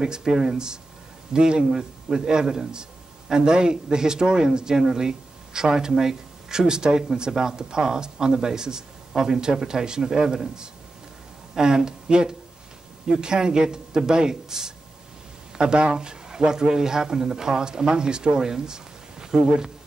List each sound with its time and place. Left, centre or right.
0.0 s a man's voice: right
15.5 s a man's voice: right